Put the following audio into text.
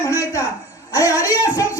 म्हणायचा, अरे अरे.